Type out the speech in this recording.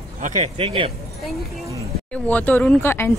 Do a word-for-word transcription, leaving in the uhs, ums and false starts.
Okay, thank you. Thank you. वो तो उनका।